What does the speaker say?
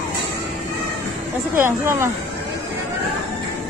Kasi kuya, si mama.